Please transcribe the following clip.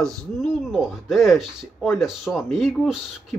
No Nordeste. Olha só, amigos, que